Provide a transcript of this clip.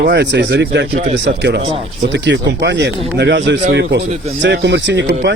І за рік декілька десятків разів. Отакі компанії нав'язують свої послуги. Це є комерційні компанії.